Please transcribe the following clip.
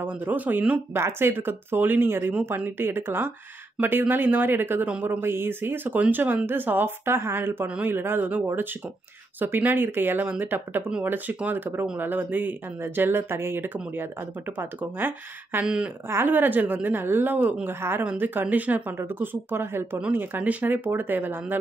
வந்துடும். ஸோ இன்னும் back side இருக்க தோலையும் நீங்கள் ரிமூவ் பண்ணிவிட்டு எடுக்கலாம். பட் இருந்தாலும் இந்த மாதிரி எடுக்கிறது ரொம்ப ரொம்ப ஈஸி. ஸோ கொஞ்சம் வந்து சாஃப்டாக ஹேண்டில் பண்ணணும், இல்லைனா அது வந்து உடச்சிக்கும். ஸோ பின்னாடி இருக்க இலை வந்து டப்பு டப்புன்னு உடச்சிக்கும். அதுக்கப்புறம் உங்களால் வந்து அந்த ஜெல்லை தனியாக எடுக்க முடியாது. அது மட்டும் பார்த்துக்கோங்க. And aloe vera gel வந்து நல்லா உங்கள் ஹேரை வந்து கண்டிஷ்னர் பண்ணுறதுக்கு சூப்பராக ஹெல்ப் பண்ணும். நீங்கள் கண்டிஷ்னரே போட தேவையில்லை, அந்த